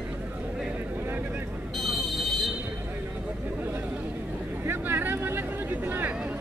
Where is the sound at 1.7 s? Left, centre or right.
Centre.